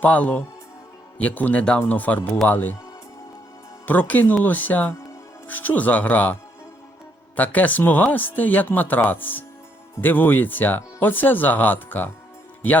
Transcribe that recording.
Впало, яку недавно фарбували. Прокинулося, що за гра? Таке смугасте, як матрац. Дивується, оце загадка. Я